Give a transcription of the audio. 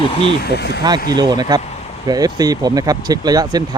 อยู่ที่ 65 กิโลนะครับเผื่อ FC ผมนะครับเช็คระยะเส้นทาง